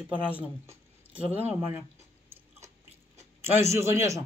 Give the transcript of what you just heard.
По-разному. Тогда нормально. А если, конечно.